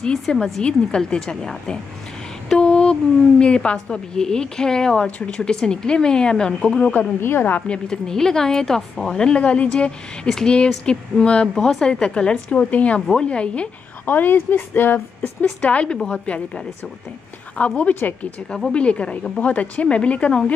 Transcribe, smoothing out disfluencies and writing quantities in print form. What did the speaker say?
से मज़ीद निकलते चले आते हैं। तो मेरे पास तो अब ये एक है और छोटे छोटे से निकले हुए हैं, मैं उनको ग्रो करूँगी। और आपने अभी तक नहीं लगाए हैं तो आप फ़ौरन लगा लीजिए, इसलिए उसके बहुत सारे कलर्स के होते हैं, आप वो ले आइए। और इसमें स्टाइल भी बहुत प्यारे प्यारे से होते हैं, आप वो भी चेक कीजिएगा, वो भी लेकर आइएगा, बहुत अच्छे, मैं भी लेकर आऊँगी।